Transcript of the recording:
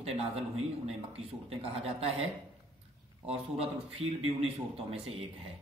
नाज़िल हुई उन्हें मक्की सूरतें कहा जाता है और सूरतुल फील भी उन्हीं सूरतों में से एक है।